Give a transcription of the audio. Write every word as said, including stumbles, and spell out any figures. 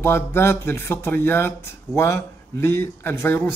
مضادات للفطريات وللفيروس.